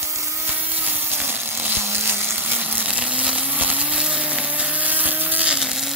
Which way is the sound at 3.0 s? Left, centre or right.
Right.